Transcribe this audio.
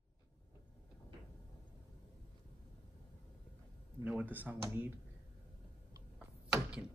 You know what this song will need? A freaking